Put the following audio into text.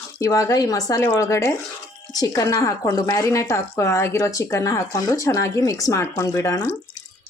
ಇವಾಗ ಈ ಮಸಾಲೆ ಒಳಗಡೆ ಚಿಕನ್ನ ಹಾಕ್ಕೊಂಡು, ಮ್ಯಾರಿನೇಟ್ ಆಗಿರೋ ಚಿಕನ್ನ ಹಾಕ್ಕೊಂಡು ಚೆನ್ನಾಗಿ ಮಿಕ್ಸ್ ಮಾಡ್ಕೊಂಡು ಬಿಡೋಣ.